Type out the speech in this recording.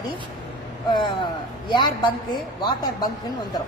ஏர் பங்கு, வாட்டர் பங்குன்னு வந்துடும்.